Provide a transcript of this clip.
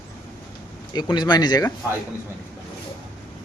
19 महिन्याचे आहे का? हा, 19 महिने.